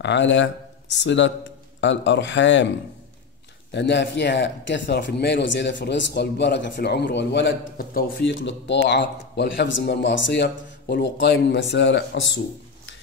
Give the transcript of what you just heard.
على صلة الأرحام، لأنها فيها كثرة في المال وزيادة في الرزق والبركة في العمر والولد والتوفيق للطاعة والحفظ من المعصية والوقاية من مسارع السوء.